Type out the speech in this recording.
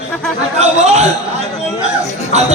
आता बोल. आता.